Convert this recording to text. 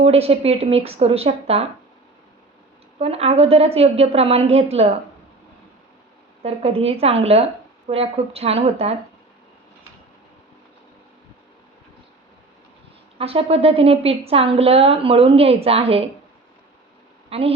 थोडेसे पीठ मिक्स करू शकता, पण अगोदरच योग्य प्रमाण घेतलं तर कधीही चांगलं, पुऱ्या खूप छान होतात. अशा पद्धतीने पीठ चांगलं मळून घ्यायचं आहे आणि.